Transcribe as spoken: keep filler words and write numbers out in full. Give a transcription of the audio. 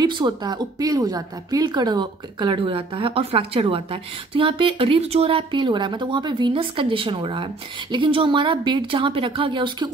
Ribs होता है वो पेल हो जाता है, पेल कलर्ड हो जाता है और फ्रैक्चर हो जाता है। तो यहाँ पे रिब्स जो हो रहा है पेल हो रहा है, मतलब वहाँ पे वीनस कंजेशन हो रहा है। लेकिन जो हमारा बेड जहाँ पे रखा गया उसके।